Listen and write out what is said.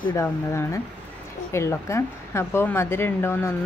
ഇടാവുന്നതാണ് എള്ളൊക്കെ. അപ്പോൾ മധുരം ഉണ്ടോയെന്നൊന്ന്.